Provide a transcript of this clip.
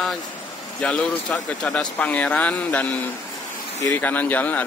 Jalur ke Cadas Pangeran dan kiri kanan jalan.